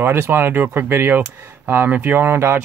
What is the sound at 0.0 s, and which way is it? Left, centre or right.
Speech, right.